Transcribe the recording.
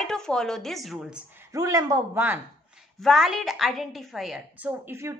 To follow these rules. Rule number 1, valid identifier. So if you